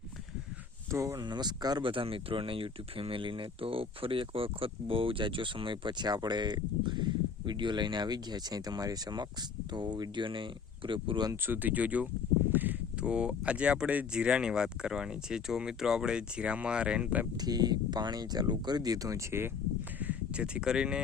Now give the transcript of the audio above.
તો નમસ્કાર બધા મિત્રોને, યુટ્યુબ ફેમિલીને. તો ફરી એક વખત બહુ જાજો સમય પછી આપણે વિડીયો લઈને આવી ગયા છે તમારી સમક્ષ. તો વિડીયોને પૂરેપૂરું અંત સુધી જોજો. તો આજે આપણે જીરાની વાત કરવાની છે. જો મિત્રો, આપણે જીરામાં રેન પાઇપથી પાણી ચાલુ કરી દીધું છે, જેથી કરીને.